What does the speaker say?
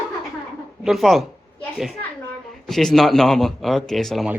Don't fall. Yeah, she's not normal. She's not normal. Okay, assalamualaikum.